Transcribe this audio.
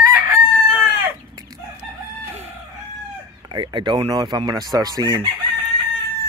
I don't know if I'm gonna start seeing.